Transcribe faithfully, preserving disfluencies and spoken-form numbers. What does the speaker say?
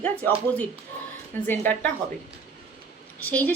আছে, অপোজিট জেন্ডারটা হবে। সেই যে।